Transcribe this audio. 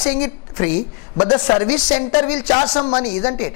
Saying it free, but the service center will charge some money, isn't it?